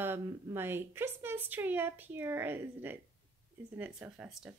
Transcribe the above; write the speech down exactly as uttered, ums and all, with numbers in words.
Um, my Christmas tree up here, isn't it? Isn't it so festive?